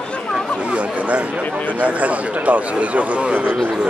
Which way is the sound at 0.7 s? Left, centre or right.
Right.